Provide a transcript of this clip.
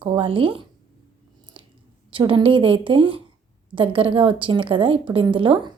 కోవాలి. చూడండి, ఇదైతే దగ్గరగా వచ్చింది కదా. ఇప్పుడు ఇందులో